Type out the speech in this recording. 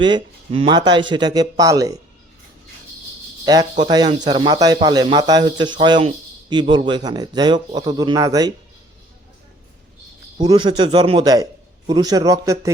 মাতায় সেটাকে পালে। এক কথায় আনসার, মাতায় পালে। মাতায় হচ্ছে স্বয়ং, কি বলবো এখানে, যাই হোক অত দূর না যাই। পুরুষ হচ্ছে জন্ম দেয়, পুরুষের রক্তের থেকে।